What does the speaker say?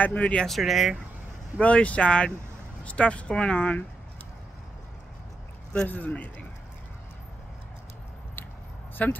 Mood yesterday. Really sad. Stuff's going on. This is amazing. Sometimes.